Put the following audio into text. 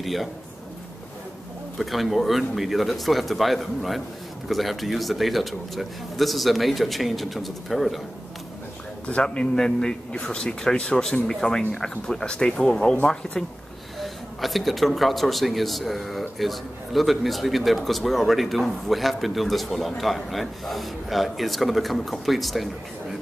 Media, becoming more earned media that I still have to buy them, right? Because I have to use the data tools. Right? This is a major change in terms of the paradigm. Does that mean then that you foresee crowdsourcing becoming a staple of all marketing? I think the term crowdsourcing is a little bit misleading there because we have been doing this for a long time, right? It's going to become a complete standard, right?